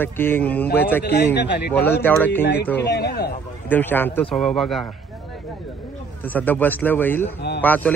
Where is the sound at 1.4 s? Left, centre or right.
Left.